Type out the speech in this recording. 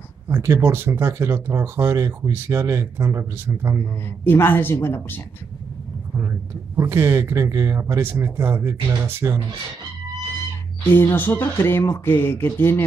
¿A qué porcentaje de los trabajadores judiciales están representando? Y más del 50%. Correcto. ¿Por qué creen que aparecen estas declaraciones? Y nosotros creemos que tiene